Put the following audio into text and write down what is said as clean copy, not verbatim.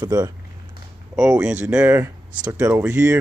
For the old engine there, stuck that over here.